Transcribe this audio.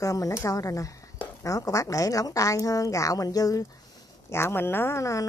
Cơm mình nó sôi rồi nè. Đó, cô bác để lóng tay hơn, gạo mình dư, gạo mình nó.